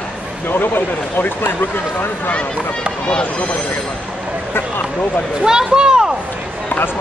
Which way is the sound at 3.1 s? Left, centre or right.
Left.